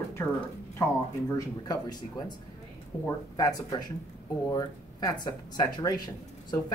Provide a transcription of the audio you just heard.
Tau inversion recovery sequence, or fat suppression, or fat saturation. So.